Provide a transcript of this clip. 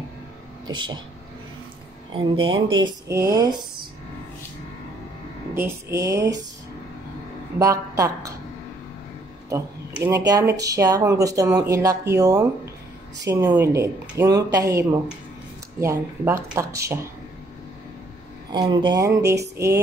Ito siya. And then, this is back tuck. Ito. Ginagamit siya kung gusto mong i-lock yung sinulid, yung tahi mo. Yan, back tuck siya. And then, this is